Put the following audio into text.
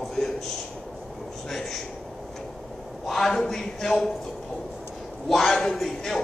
Its possession. Why do we help the poor? Why do we help?